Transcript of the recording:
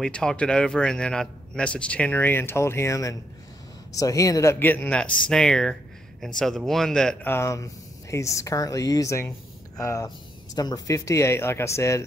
We talked it over, and then I messaged Henry and told him, and so he ended up getting that snare. And so the one that he's currently using, it's number 58, like I said.